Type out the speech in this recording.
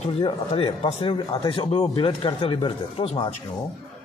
A tady je passenger a tady se objevilo Bilet Carte Liberté. To zmáčknu.